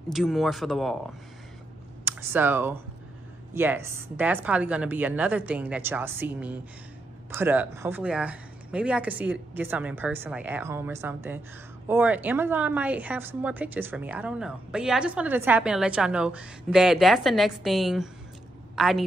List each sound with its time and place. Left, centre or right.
0.1 s a woman's voice: centre